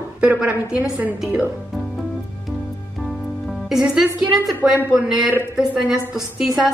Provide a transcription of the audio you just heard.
Pero para mí tiene sentido. Y si ustedes quieren, se pueden poner pestañas postizas.